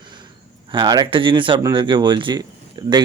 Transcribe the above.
হ্যাঁ, আর একটা জিনিস আপনাদেরকে বলছি।